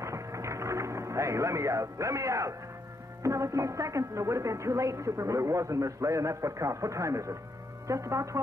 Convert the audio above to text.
Hey, let me out. Let me out! Another few seconds and it would have been too late, Superman. Well, it wasn't, Miss Lane, and that's what counts. What time is it? Just about 12.